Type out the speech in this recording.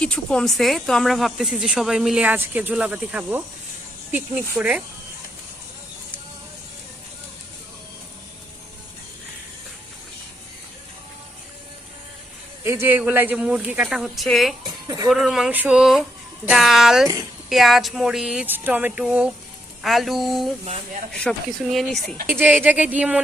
কিছু কমছে, তো আমরা ভাবতেছি যে সবাই মিলে আজকে জোলাপাতি খাবো পিকনিক করে। এই যে এগুলাই যে মুরগি কাটা হচ্ছে, গরুর মাংস, ডাল, পেঁয়াজ, মরিচ, টমেটো, আলু সবকিছু নিয়ে নিছি। এই যে এই জায়গায় ডিম।